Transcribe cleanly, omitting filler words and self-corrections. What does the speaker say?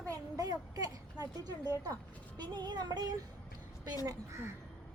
വെണ്ടയൊക്കെ നട്ടിട്ടുണ്ട് കേട്ടോ. പിന്നെ ഈ നമ്മുടെ ഈ പിന്നെ.